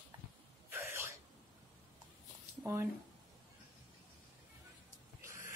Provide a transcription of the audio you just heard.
One.